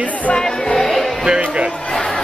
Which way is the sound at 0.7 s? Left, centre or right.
Centre.